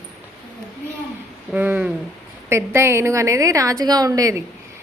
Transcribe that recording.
పెద్ద ఏనుగు అనేది రాజుగా ఉండేది.